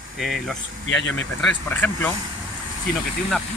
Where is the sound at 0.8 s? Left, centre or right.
Left.